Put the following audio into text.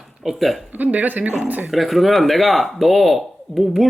어때? 그건 내가 재미가 없지. 그래, 그러면 내가 너 뭘